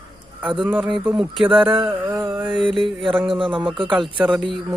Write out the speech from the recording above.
അതെന്ന് പറഞ്ഞാൽ ഇപ്പോൾ മുഖ്യധാരയിൽ ഇറങ്ങുന്ന നമുക്ക് കൾച്ചറലി.